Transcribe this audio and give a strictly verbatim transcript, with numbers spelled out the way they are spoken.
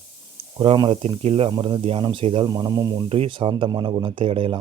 குராமரத்தின் கீழ் அமர்ந்து தியானம் செய்தால் மனமும் ஒன்றி சாந்தமான குணத்தை அடையலாம்.